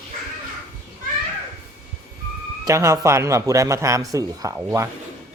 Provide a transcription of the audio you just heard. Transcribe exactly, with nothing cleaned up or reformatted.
จังเฮาฝันว่าผู้ใดมาถามสื่อเขาวะ